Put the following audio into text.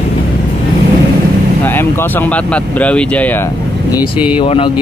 HM044 Brawijaya ngisi Wonogiri.